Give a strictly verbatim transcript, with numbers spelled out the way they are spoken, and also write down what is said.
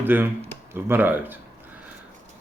Люди вмирають.